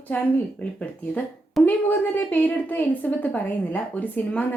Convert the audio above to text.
ചാനലിൽ വെളിപ്പെടുത്തിയത്. ഉണ്ണി മുകുന്ദന്റെ പേരെടുത്ത് എലിസബത്ത് പറയുന്നില്ല. ഒരു സിനിമാ